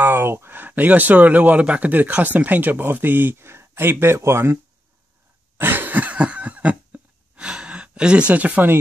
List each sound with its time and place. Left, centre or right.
0.0 s speech: right
5.6 s cough: right
7.3 s gasp: centre